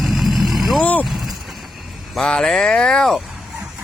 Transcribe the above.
อยู่ มาแล้ว